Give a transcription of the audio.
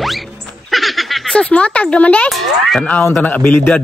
Sus, motag naman day. Tan-awon ta ng abilidad.